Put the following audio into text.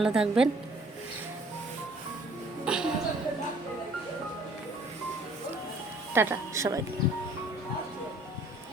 ভালো থাকবেন। টাটা সবাইকে।